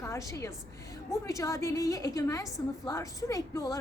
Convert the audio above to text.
Karşıyız. Bu mücadeleyi egemen sınıflar sürekli olarak